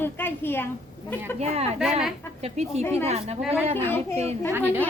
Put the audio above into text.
ใกล้เคียง ย่า ได้ไหม จะพิถีพิถันนะเพราะว่าย่าทำไม่เป็น อันนี้เด้อ